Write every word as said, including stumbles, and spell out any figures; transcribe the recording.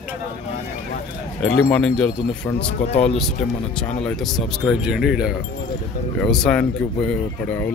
Early morning జరుగుతుంది friends. కొత్త వాళ్ళు చూస్తుంటే మన ఛానల్ అయితే సబ్స్క్రైబ్ చేయండి. ఇక్కడ వ్యవసాయానికి ఉపయోగపడే ఆవులు.